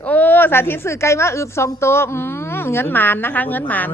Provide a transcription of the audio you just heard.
โอ้ สาธิตซื้อไก่มาอึบสองตัว เงินหมานนะคะ เงินหมาน